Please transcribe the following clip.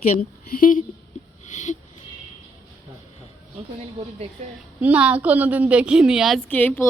কেন? কোনদিন গরু দেখছে? না, কোনোদিন দেখিনি, আজকে এই।